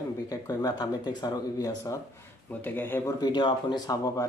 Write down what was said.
বিশেষকৈ মেথামেটিক্স আৰু EVSত। গতিকে সেইবোৰ ভিডিঅ' আপুনি চাব পাৰে।